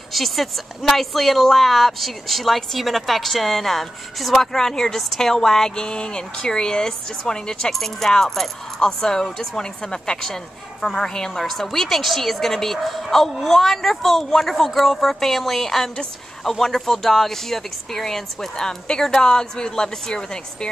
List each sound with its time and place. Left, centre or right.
0.1 s speech: centre